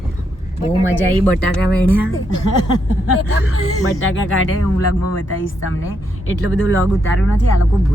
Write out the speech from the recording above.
બહુ મજા આવી. બટાકા વેણ્યા, બટાકા કાઢે. હું વ્લોગમાં બતાવીશ તમને. એટલો બધો વ્લોગ ઉતાર્યો નથી, આ લોકો.